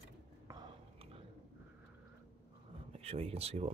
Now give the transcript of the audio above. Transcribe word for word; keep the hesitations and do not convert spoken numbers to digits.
Make sure you can see what